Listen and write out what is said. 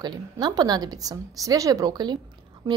Нам понадобится свежее брокколи. У меня